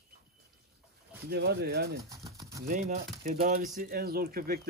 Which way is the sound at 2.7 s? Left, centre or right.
Right.